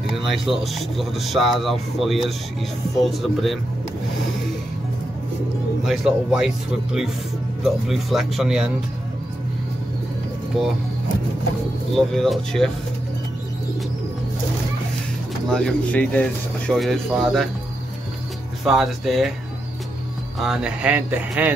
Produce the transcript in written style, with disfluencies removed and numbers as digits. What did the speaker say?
He's a nice little, look at the size, how full he is. He's full to the brim. Nice little white with blue, little blue flecks on the end. But lovely little chick. And as you can see, I'll show you his father. His father's there. And the hen.